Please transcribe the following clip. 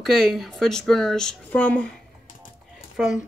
Okay, Fidgetspinners from